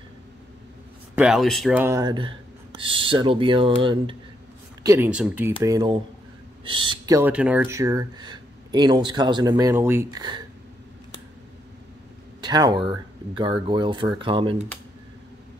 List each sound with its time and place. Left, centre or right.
1.1 s speech: centre; by 4.2 s right
4.8 s speech: centre
12.4 s speech: centre